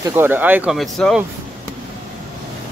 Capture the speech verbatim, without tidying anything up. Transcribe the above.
Check out the I COM itself.